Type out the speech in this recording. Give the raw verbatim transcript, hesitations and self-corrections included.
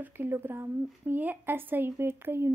Kilogram ये S I wait का unit.